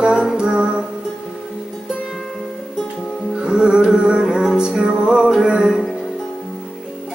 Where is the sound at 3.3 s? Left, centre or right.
Right.